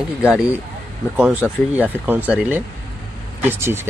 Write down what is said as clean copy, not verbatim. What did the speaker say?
कि गाड़ी में कौन सा फ्यूज या फिर कौन सा रिले किस चीज़ का।